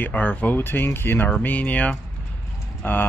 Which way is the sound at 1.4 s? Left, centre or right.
Left.